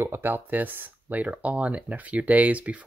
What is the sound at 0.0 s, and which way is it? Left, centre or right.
Speech, right.